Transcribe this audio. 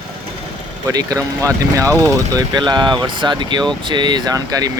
પરિક્રમમાં તમે આવો તો એ પહેલાં વરસાદ કેવો છે એ જાણકારી.